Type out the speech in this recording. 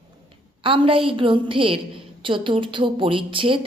আমরা এই গ্রন্থের চতুর্থ পরিচ্ছেদ।